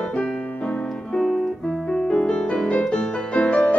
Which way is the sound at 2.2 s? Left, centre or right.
Centre.